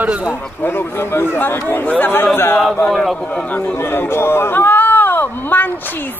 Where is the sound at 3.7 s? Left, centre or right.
Left.